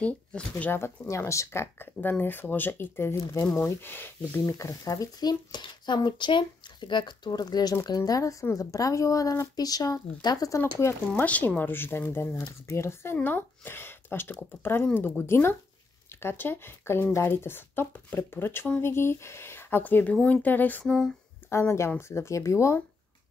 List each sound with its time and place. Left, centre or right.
0.0 s speech: centre
0.7 s a woman's voice: left
4.5 s speech: left
5.6 s speech: left
10.6 s a woman's voice: left
11.2 s a woman's voice: centre
21.5 s a woman's voice: left